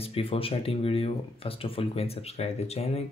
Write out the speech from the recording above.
Before starting video, first of all go and subscribe the channel.